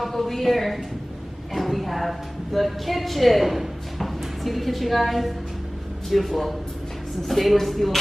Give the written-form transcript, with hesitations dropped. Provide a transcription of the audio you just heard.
Walk over here and we have the kitchen. See the kitchen, guys? Beautiful. Some stainless steel.